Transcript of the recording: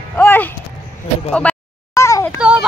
ओए ओ भाई तो।